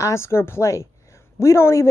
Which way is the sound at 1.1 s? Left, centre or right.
Left.